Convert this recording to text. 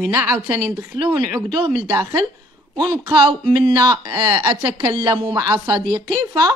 هنا عاوتاني ندخلوه ونعقدوه من الداخل ونبقاو منا. اتكلم مع صديقي.